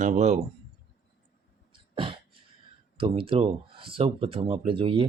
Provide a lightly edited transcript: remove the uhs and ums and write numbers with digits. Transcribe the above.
ભાવ. તો મિત્રો, સૌ પ્રથમ આપણે જોઈએ.